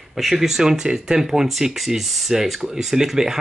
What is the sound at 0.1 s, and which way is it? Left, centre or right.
Speech, centre.